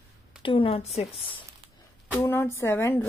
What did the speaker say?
206, 207.